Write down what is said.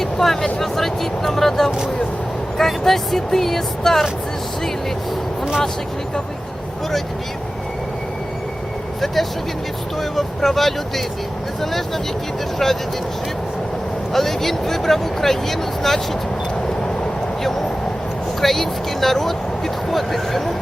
Память возвратить нам родовую, когда седые старцы жили в наших вековых Боротьбі, за те, що він відстоював права людини, незалежно в якій державі він жив, але він вибрав Україну, значить, йому український народ підходить, йому.